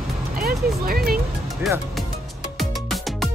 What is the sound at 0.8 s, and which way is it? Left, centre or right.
Music, right.